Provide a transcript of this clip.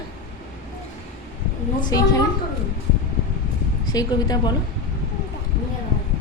সেইখানে সেই কবিতা বলো।